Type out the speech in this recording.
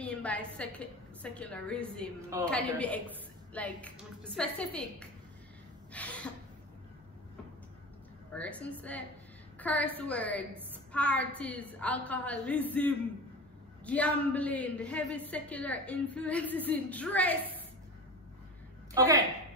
Mean by secularism? Oh, can you be specific? Person said curse words, parties, alcoholism, gambling, heavy secular influences in dress. Okay.